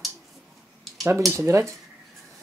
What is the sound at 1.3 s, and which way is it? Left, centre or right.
Speech, right.